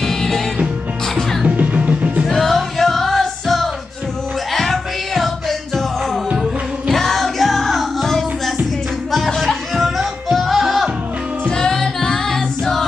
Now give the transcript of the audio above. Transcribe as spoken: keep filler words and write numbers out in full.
Throw your soul through every open door. Now your own blessing to find what you look for. Turn my soul.